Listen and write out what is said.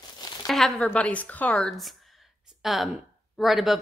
I have everybody's cards right above.